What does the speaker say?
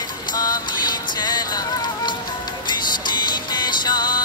আমি চেলা বৃষ্টি নেশা।